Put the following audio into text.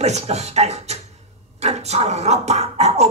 Bestellt. Ganz Europa.